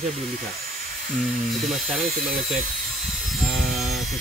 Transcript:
Saya belum bisa. Cuma sekarang cuma ngecek.